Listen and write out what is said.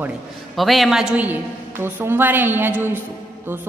પડે. હવે એમાં જોઈએ તો સોમવારે અહીંયા જોઈશું તો.